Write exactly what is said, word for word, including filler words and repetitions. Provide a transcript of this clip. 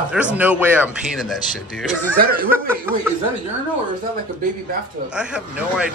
There's no way I'm peeing in that shit, dude. Is, is that a, wait, wait, wait, is that a urinal or is that like a baby bathtub? I have no idea.